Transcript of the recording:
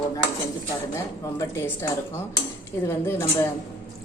ஒரு நாள் செஞ்சு பாருங்கள், ரொம்ப டேஸ்ட்டாக இருக்கும். இது வந்து நம்ம